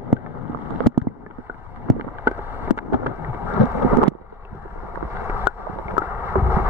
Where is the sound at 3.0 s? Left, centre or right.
Right.